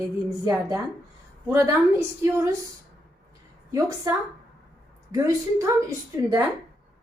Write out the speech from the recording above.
Dediğimiz yerden buradan mı istiyoruz? Yoksa göğsün tam üstünden.